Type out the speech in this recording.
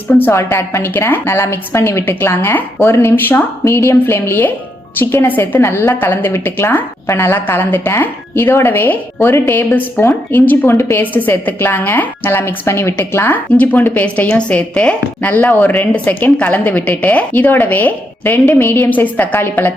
Spoon salt add பண்ணிக்கிறேன். நல்லா mix பண்ணி விட்டுக்கலாங்க. ஒரு நிமிஷம் மீடியம் ஃப்ளேம்லயே சிக்கனை சேர்த்து நல்லா கலந்து விட்டுக்கலாம். இப்போ நல்லா கலந்துட்டேன். இதோடவே 1 டேபிள் ஸ்பூன் இஞ்சி பூண்டு பேஸ்ட் சேர்த்துக்கலாங்க. நல்லா மிக்ஸ் பண்ணி விட்டுக்கலாம். இஞ்சி பூண்டு பேஸ்டையும் சேர்த்து நல்லா ஒரு 2 செகண்ட் கலந்து விட்டுட்டு இதோடவே 2 மீடியம் சைஸ் தக்காளி பழத்தை